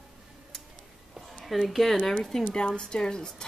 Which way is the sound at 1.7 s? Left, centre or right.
Centre.